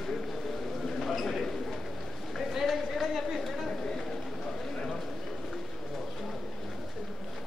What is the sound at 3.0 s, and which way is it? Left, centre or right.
Chatter, centre.